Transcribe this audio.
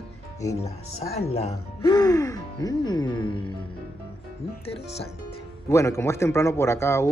En la sala. Interesante. Bueno, como es temprano por acá aún,